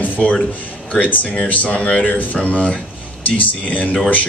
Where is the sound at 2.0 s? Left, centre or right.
Left.